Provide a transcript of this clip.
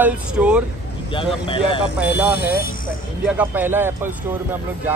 Apple store जो India का पहला है, इंडिया का पहला एप्पल स्टोर में हम लोग जा।